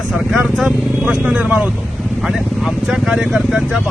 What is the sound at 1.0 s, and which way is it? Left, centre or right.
Speech, centre.